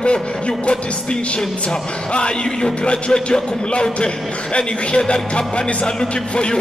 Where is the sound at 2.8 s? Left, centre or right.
Left.